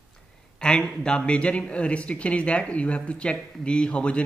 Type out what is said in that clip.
And the major restriction is that you have to check the